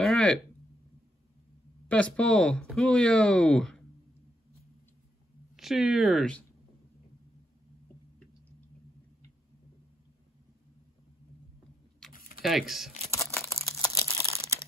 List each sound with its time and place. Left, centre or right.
0.0 s a sound: centre
1.9 s speech: centre
5.6 s speech: centre
12.4 s speech: centre
13.1 s crumpling: centre
13.8 s crumpling: centre